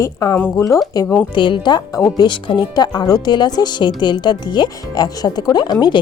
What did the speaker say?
এই আমগুলো এবং তেলটা ও বেশ খানিকটা আরও তেল আছে, সেই তেলটা দিয়ে একসাথে করে আমি।